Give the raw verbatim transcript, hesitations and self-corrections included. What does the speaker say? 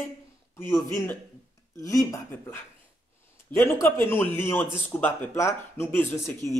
Pou yo vin li ba pèp la. Lè nou kanpe nou li yon diskou ba pèp la, nou bezwen sekirite.